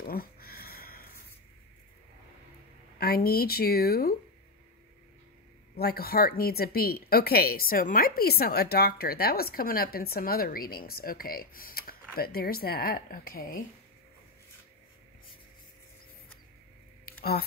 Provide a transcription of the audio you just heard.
I need you like a heart needs a beat. Okay, so it might be a doctor. That was coming up in some other readings. Okay, but there's that. Okay. Off.